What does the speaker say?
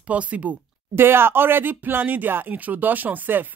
Possible. They are already planning their introduction sef.